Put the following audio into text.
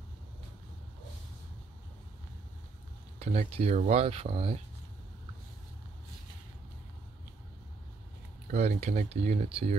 Connect to your Wi-Fi. Go ahead and connect the unit to your